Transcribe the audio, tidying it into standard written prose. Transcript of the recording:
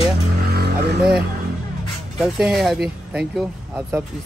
अभी मैं चलते हैं अभी। Thank you आप सब।